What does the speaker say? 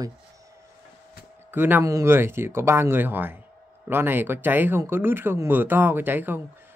Cứ 5 người thì có 3 người hỏi loa này có cháy không, có đứt không, mở to có cháy không.